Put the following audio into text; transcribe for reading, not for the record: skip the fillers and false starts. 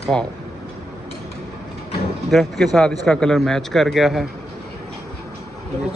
वाह, दरख्त के साथ इसका कलर मैच कर गया है। ये।